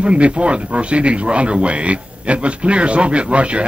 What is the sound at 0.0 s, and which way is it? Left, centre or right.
A man's voice, right.